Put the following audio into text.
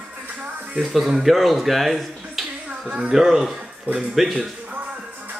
This for some girls, guys. For some girls. For them bitches.